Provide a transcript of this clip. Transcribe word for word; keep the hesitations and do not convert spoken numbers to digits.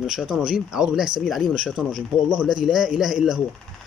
من الشيطان الرجيم، أعوذ بالله السميع العليم من الشيطان الرجيم، هو الله الذي لا اله الا هو.